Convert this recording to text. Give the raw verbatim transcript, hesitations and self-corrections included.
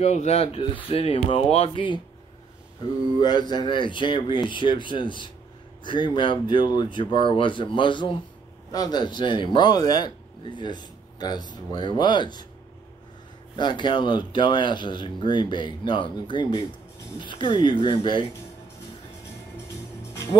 Goes out to the city of Milwaukee, who hasn't had a championship since Kareem Abdul-Jabbar wasn't Muslim. Not that there's anything wrong with that. It just, that's the way it was. Not counting those dumbasses in Green Bay. No, the Green Bay. Screw you, Green Bay.